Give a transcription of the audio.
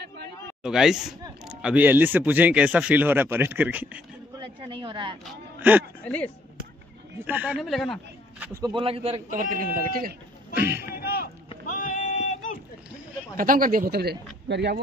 तो गाइस अभी एलिस से पूछेंगे कैसा फील हो रहा है परेड करके। बिल्कुल अच्छा नहीं हो रहा है। एलिस जिसका पैर नहीं मिलेगा ना उसको बोलना कि पैर कवर करके मिलेगा, ठीक है? खत्म कर दिया बोतल रे।